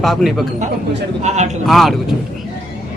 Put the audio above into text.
పాపని పక్కన అడుగు.